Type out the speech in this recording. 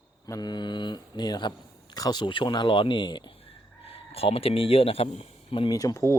มันนี่นะครับ เข้าสู่ช่วงหน้าร้อนนี่ ของมันจะมีเยอะนะครับ มันมีชมพู่